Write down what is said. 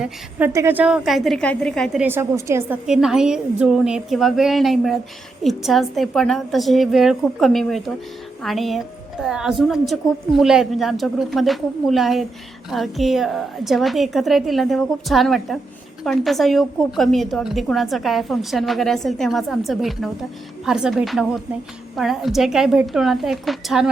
प्रत्येकाच्या काहीतरी काहीतरी काहीतरी अशा गोष्टी असतात की नाही जुळून येत किंवा वेळ नाही मिळत. इच्छा असते पण तशी वेळ खूप कमी मिळतो. आणि अजून आमचे खूप मुलं आहेत, म्हणजे आमच्या ग्रुपमध्ये खूप मुलं आहेत की जेव्हा ते एकत्र येतील ना तेव्हा खूप छान वाटतं. पण तसा योग खूप कमी येतो. अगदी कुणाचं काय फंक्शन वगैरे असेल तेव्हाच आमचं भेटणं होतं, फारसं भेटणं होत नाही. पण जे काय भेटतो ना ते खूप छान.